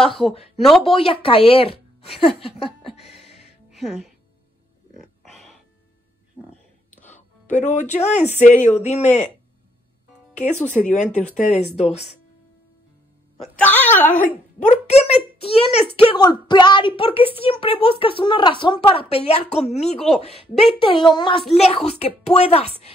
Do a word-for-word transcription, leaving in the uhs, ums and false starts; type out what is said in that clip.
Abajo, no voy a caer. Pero ya en serio, dime, ¿qué sucedió entre ustedes dos? ¡Ay! ¿Por qué me tienes que golpear? ¿Y por qué siempre buscas una razón para pelear conmigo? Vete lo más lejos que puedas.